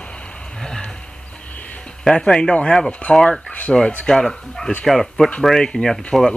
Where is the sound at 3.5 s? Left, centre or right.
Left.